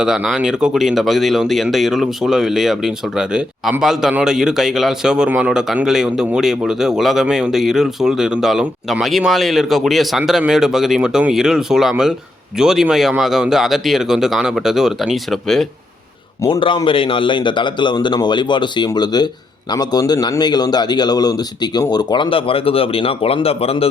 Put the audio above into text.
நான் இருக்கக்கூடிய இந்த பகுதியில் வந்து எந்த இருளும் சூழவில்லை அப்படின்னு சொல்கிறாரு. அம்பாள் தன்னோட இரு கைகளால் சிவபெருமானோட கண்களை வந்து மூடிய பொழுது உலகமே வந்து இருள் சூழ்ந்து இருந்தாலும் இந்த மகிமாலையில் இருக்கக்கூடிய சந்திரமேடு பகுதி மட்டும் இருள் சூழாமல் ஜோதிமயமாக வந்து அகத்தியருக்கு வந்து காணப்பட்டது ஒரு தனி சிறப்பு. மூன்றாம் பிறை நாளில் இந்த தலத்தில் வந்து நம்ம வழிபாடு செய்யும் பொழுது நமக்கு வந்து நன்மைகள் வந்து அதிக அளவில் வந்து சித்திக்கும். ஒரு குழந்தை பிறக்குது அப்படின்னா குழந்தை பிறந்தது.